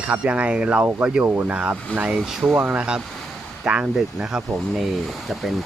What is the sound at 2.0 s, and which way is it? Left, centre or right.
Mantra, centre.